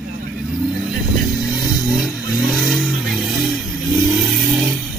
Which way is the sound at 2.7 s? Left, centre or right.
Centre.